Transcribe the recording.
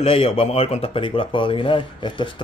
Leo, vamos a ver cuántas películas puedo adivinar. Esto es.